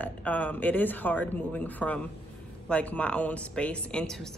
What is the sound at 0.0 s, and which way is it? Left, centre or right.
Speech, centre.